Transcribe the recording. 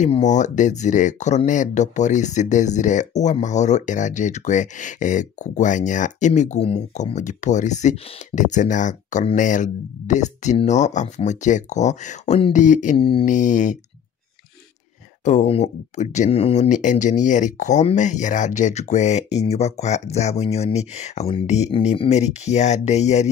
Harimo Desire, Colonel de Police Desire Uwamahoro yarajejwe kurwanya imigumuko mu gipolisi, ndetse na Colonel Destino Bapfumukeko. Undi ni Enjeniyeri Kome yarajejwe inyubakwa za Bunyoni, undi ni Melchiade yari.